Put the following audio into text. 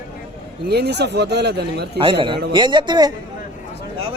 ఇంకేం తీస్తా, పోతుందిలే దాన్ని మరి. అయిపోయినా? ఏం చెప్తివి?